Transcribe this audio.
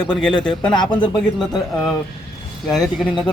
पण गेले होते. पण आपण जर बघितलं तर या ठिकाणी नगर.